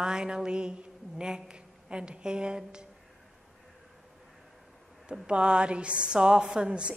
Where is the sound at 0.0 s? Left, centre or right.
Centre.